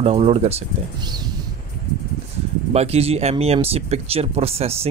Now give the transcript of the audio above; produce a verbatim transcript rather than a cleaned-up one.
Download कर सकते हैं। बाकी जी M E M C picture processing.